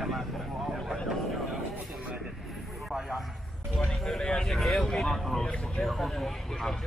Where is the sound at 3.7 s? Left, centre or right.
Centre.